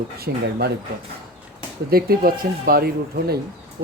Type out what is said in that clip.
সিংগাইর মানিকগঞ্জ। তো দেখতেই পাচ্ছেন বাড়ির উঠোনেই।